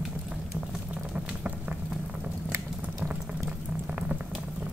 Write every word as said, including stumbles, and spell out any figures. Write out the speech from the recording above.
(no speech)